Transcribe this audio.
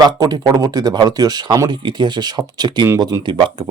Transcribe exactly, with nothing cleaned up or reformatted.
বাক্যটি পরবর্তীতে ভারতীয় সামরিক ইতিহাসের সবচেয়ে কিংবদন্তি বাক্যে।